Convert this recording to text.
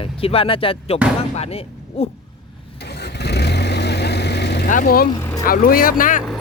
คิดว่าน่าจะจบแล้วมั้งป่านนี้อู้ ครับผมเอาลุยครับนะ